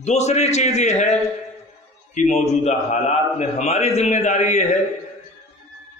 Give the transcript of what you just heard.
दूसरी चीज़ ये है कि मौजूदा हालात में हमारी जिम्मेदारी ये है।